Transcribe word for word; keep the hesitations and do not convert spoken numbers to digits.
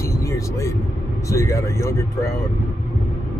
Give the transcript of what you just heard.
Years later. So you got a younger crowd.